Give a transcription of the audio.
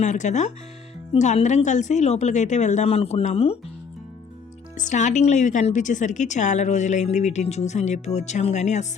కదా, ఇంకా అందరం కలిసి లోపలికైతే వెళ్దాం అనుకున్నాము. స్టార్టింగ్లో ఇవి కనిపించేసరికి చాలా రోజులైంది వీటిని చూసి అని చెప్పి వచ్చాము, కానీ.